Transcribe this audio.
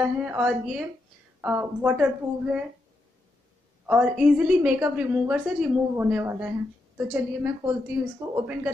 है और ये वाटर प्रूफ है और easily makeup remover से रिमूव होने वाला है। तो चलिए मैं खोलती हूँ इसको, ओपन कर।